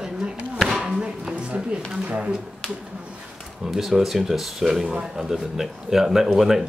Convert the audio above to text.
At night lah, at night when sleeping at time I put down. This fellow seems to have swelling under the neck. Yeah, night overnight.